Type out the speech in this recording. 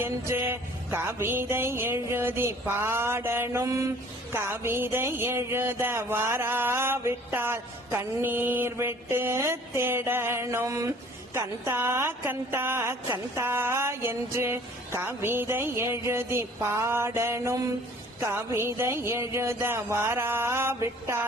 என்று கவிதை எழுதி பாடணும். கவிதை எழுத வராவிட்டால் கண்ணீர் விட்டு தேடணும். கந்தா கந்தா கந்தா என்று கவிதை எழுதி பாடணும். கவிதை எழுத வராவிட்டால்.